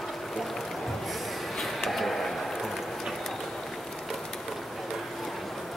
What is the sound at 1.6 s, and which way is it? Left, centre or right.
Vehicle, centre.